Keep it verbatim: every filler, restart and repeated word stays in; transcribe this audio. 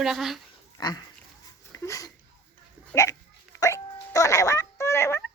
นะคะ อ่ะ เอ๊ะเอ้ยตัวอะไรวะ ตัวอะไรวะ